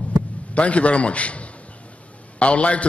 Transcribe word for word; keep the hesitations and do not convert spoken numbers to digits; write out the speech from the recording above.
Thank you very much. I would like to